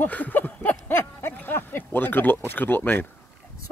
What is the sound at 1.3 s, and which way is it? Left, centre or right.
Speech, left.